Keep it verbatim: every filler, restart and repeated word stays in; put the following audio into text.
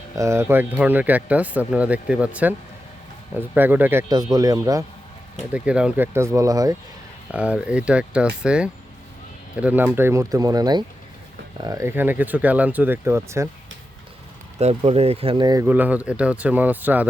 কয়েক ধরনের ক্যাকটাস আপনারা দেখতেই পাচ্ছেন। প্যাগোডা ক্যাকটাস বলি আমরা, এটাকে রাউন্ড ক্যাকটাস বলা হয়। আর এইটা একটা আছে, এটার নামটা এই মুহূর্তে মনে নাই। এখানে কিছু ক্যালাঞ্চু দেখতে পাচ্ছেন। তারপরে এখানে এগুলো, এটা হচ্ছে মনস্ট্রা।